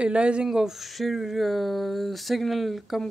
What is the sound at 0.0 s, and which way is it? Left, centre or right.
Speech, right.